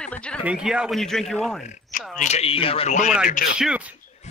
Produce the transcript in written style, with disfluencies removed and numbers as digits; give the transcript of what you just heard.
Pinky out when you drink your wine. So You got red wine. But when I shoot.